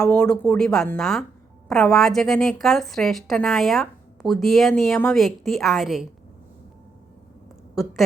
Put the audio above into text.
ോടുകൂടി വന്ന പ്രവാചകനേക്കാൾ ശ്രേഷ്ഠനായ പുതിയ നിയമ വ്യക്തി ആര്?